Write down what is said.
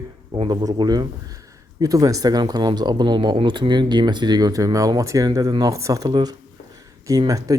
Onu da vurğulayım. YouTube və Instagram kanalımıza abunə olmağı unutmayın. Qiymət video görüntü məlumat yerindədir. Nağd satılır. Qiymətdə.